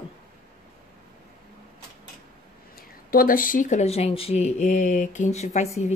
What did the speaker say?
Toda xícara, gente, que a gente vai servir.